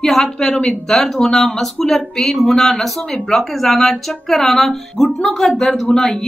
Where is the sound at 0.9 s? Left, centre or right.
Centre.